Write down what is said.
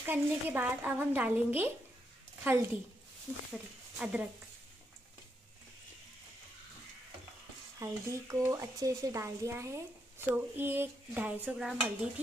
करने के बाद अब हम डालेंगे हल्दी, सॉरी अदरक। हल्दी को अच्छे से डाल दिया है। सो ये 250 ग्राम हल्दी थी।